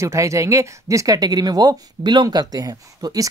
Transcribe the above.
उठाए जाएंगे जिस कैटेगरी में वो बिलोंग करते हैं। तो इस